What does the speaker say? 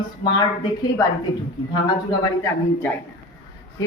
Smart দেখেই বাড়িতে ঢুকি, ভাঙাচোরা বাড়িতে আমি যাই না।